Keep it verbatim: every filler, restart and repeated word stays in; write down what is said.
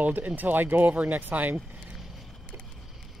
Until I go over next time.